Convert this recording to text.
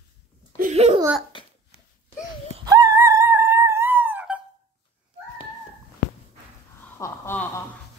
Look. Ha ha.